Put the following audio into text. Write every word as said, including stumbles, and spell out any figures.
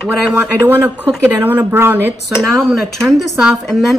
What I want, I don't wanna cook it, I don't wanna brown it. So now I'm gonna turn this off and then